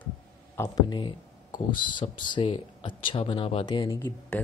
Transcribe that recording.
अपने को सबसे अच्छा बना पाते हैं, यानी कि बेस्ट।